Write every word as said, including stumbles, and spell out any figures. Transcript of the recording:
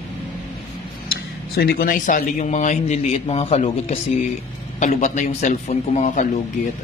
So hindi ko na isali yung mga hindi liit mga kalugit kasi kalubat na yung cellphone ko mga kalugit.